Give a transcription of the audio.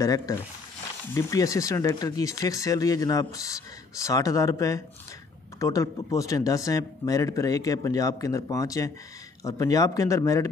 Director. Deputy assistant director की fix salary है जनाब 60,000 रुपये। टोटल पोस्टें 10 हैं, मेरिट पर एक है, पंजाब के अंदर 5 हैं और पंजाब के अंदर मेरिट।